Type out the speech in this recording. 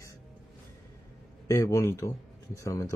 Es bonito, sinceramente.